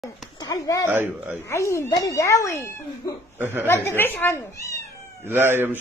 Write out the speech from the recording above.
تعال بارد. أيوه. عيل بارد قوي، ما تدافعش عنه. لا، هي مش.